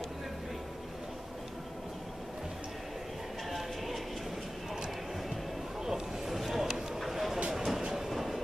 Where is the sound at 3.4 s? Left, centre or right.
Centre.